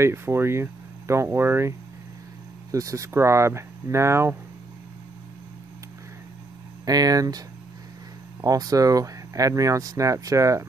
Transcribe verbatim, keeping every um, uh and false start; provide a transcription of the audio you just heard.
Wait for you. Don't worry. So subscribe now. And also add me on Snapchat.